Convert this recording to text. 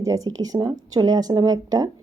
জয় শ্রীকৃষ্ণ। চলে আসলাম একটা।